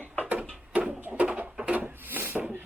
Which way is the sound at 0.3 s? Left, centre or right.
Right.